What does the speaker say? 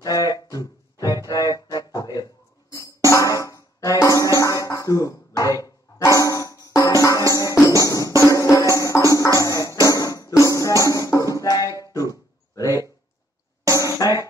Tek du tek tek tek du tek tek tek du balik tek tek tek tek du tek du tek du balik tek.